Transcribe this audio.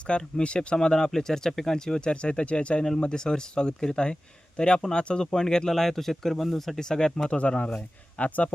नमस्कार, मी शेफ समाधान आपले चर्चा पिकांची व चर्चा हिताची या चॅनलमध्ये सहर्ष स्वागत करीत आहे. तरी आपण आजचा जो पॉईंट घेतलेला आहे तो शेतकरी बंधूंसाठी सगळ्यात महत्त्वाचा राहणार आहे. आजचा.